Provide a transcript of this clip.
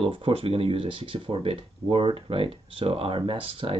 Of course, we're going to use a 64-bit word, right? So our mask size